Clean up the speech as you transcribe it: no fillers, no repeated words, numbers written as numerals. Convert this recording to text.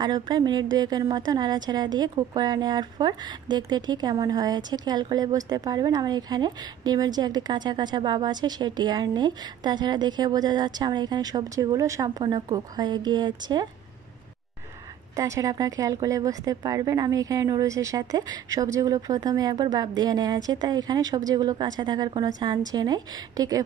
আরও প্রায় মিনিট দুয়েকের মতো নাড়াচাড়া দিয়ে কুক করে নেওয়ার পর দেখতে ঠিক এমন হয়েছে। খেয়াল করলে বুঝতে পারবেন আমার এখানে ডিমের যে একটি কাঁচা কাঁচা ভাব আছে সেটি আর নেই। তাছাড়া দেখে বোঝা যাচ্ছে আমার এখানে সবজিগুলো সম্পূর্ণ কুক হয়ে গিয়েছে। তাছাড়া আপনার খেয়াল করলে বুঝতে পারবেন আমি এখানে নুডলসের সাথে সবজিগুলো প্রথমে একবার ভাপ দিয়ে নেওয়া আছে, তাই এখানে সবজিগুলো কাঁচা থাকার কোনো চান্সই নেই। ঠিক।